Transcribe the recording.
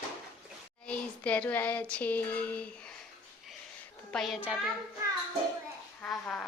Guys, ધેરુ આયા છે. પપ્પા ચા પીવા. હા.